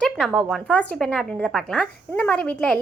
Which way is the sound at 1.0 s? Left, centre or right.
Centre.